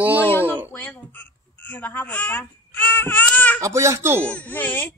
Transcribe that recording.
No, yo no puedo. Me vas a botar. Ah, pues ya estuvo. Sí.